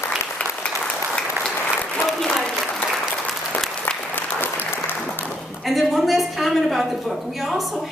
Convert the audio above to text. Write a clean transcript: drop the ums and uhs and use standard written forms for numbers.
Hope you like it. And then one last comment about the book. We also